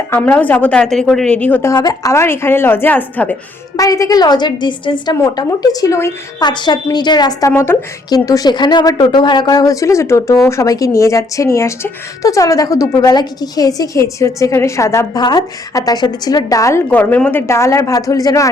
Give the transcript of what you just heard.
আমরাও যাবো, তাড়াতাড়ি করে রেডি হতে হবে, আবার এখানে লজে আসতে হবে। বাড়ি থেকে লজের ডিস্টেন্সটা মোটামুটি ছিল ওই 5-7 মিনিটের রাস্তা মতন, কিন্তু সেখানে আবার টোটো ভাড়া করা হয়েছিল যে টোটো সবাইকে নিয়ে যাচ্ছে নিয়ে আসছে। তো চলো দেখো দুপুরবেলা কী কী খেয়েছি। খেয়েছি হচ্ছে এখানে সাদা ভাত, আর তার সাথে ছিল ডাল। গরমের মধ্যে ডাল আর ভাত হলে যেন।